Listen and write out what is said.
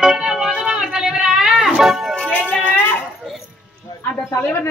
தலைவரா அந்த தலைவர்.